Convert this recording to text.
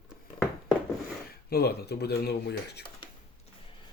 Ну ладно, то буде в новому ящику.